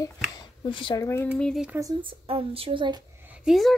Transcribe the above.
When she started bringing me these presents, she was like, these are